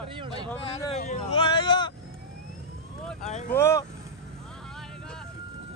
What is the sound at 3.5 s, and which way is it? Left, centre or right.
Speech, centre.